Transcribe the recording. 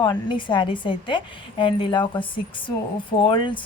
అన్ని శారీస్ అయితే. అండ్ ఇలా ఒక 6 ఫోల్డ్స్.